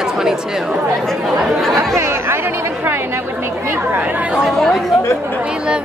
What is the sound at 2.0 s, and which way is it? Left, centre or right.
Speech, right.